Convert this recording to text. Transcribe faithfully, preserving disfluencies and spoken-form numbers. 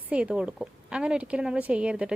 ചെയ്ത് കൊടുക്കും. അങ്ങനെ ഒരിക്കലും നമ്മൾ ചെയ്യരുത് കേട്ടോ.